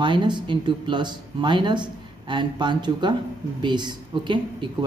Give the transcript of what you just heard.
Minus into plus minus and 5 चौका 20, okay, equal.